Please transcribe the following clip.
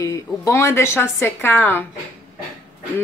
O bom é deixar secar.